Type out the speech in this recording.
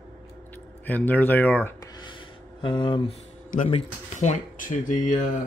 And there they are. Let me point to the